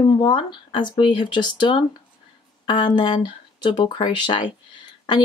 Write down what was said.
In one, as we have just done, and then double crochet. And